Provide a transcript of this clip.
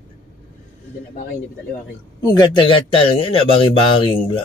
Dia nak baring, dia pun tak boleh baring. Gatal-gatal nak baring-baring pula.